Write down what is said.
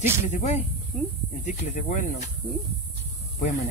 Chicle se fue. En chicle se fue, ¿no? Pues.